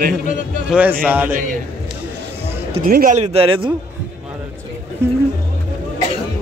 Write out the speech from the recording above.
ओए साले कितनी गाली देता है रे तू।